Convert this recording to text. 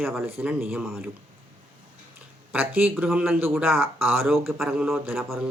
చేయవలసిన నియమాలు. ప్రతి గృహం నందు కూడా ఆరోగ్యపరంగానో ధనపరంగా.